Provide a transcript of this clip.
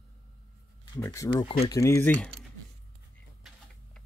Makes it real quick and easy.